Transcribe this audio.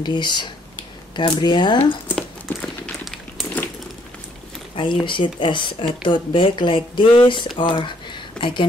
This Gabrielle, I use it as a tote bag like this, or I can